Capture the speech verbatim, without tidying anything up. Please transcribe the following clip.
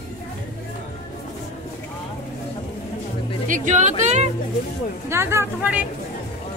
एक जोत दादा थोड़े।